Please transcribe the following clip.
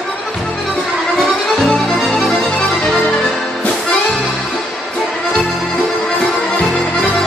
(no speech)